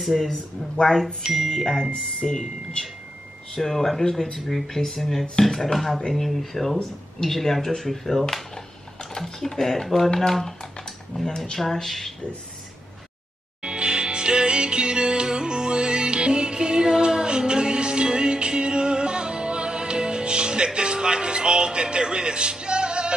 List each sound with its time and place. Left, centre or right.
0.1 s speech: left
1.5 s speech: centre
3.5 s speech: centre
9.8 s speech: centre
11.1 s speech: left
11.5 s speech: centre
13.6 s music: right